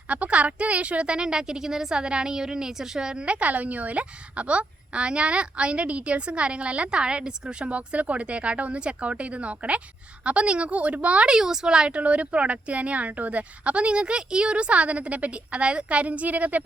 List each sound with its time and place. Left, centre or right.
0.1 s a woman's voice: right
7.7 s a woman's voice: right
11.3 s a woman's voice: centre; by 16.6 s right